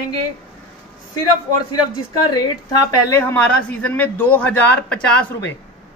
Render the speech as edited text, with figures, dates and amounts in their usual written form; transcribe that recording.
सिर्फ और सिर्फ जिसका रेट था पहले हमारा सीजन में 2050 रुपए।